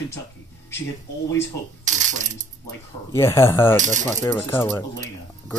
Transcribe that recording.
Kentucky. She had always hoped for a friend like her. Yeah, that's my favorite color. Elena.